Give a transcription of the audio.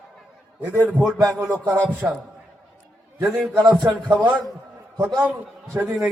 এদের vote bank হলো corruption. যেদিন কারাপশন খবর খতম, সেদিন।